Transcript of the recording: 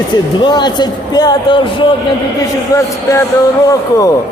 25 жовтня 2025 року.